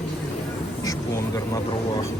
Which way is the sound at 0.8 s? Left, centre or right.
Centre.